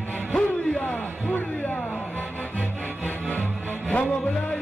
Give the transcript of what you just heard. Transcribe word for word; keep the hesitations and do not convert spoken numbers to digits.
Furia, furia. Como.